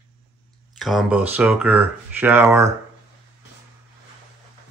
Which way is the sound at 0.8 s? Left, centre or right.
Centre.